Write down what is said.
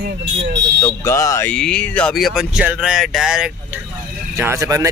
तो गाइस अभी अपन चल रहे हैं डायरेक्ट जहाँ से अपन ने।